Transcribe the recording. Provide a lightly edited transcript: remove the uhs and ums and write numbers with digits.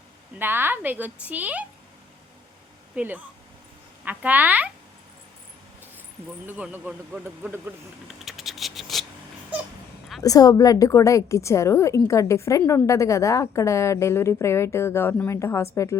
దా బెగొచ్చి పిలు అక్క. గుండు గుండు గుండు గుండు గుండు గుండు. సో బ్లడ్ కూడా ఎక్కించారు. ఇంకా డిఫరెంట్ ఉంటుంది కదా అక్కడ delivery private government hospital.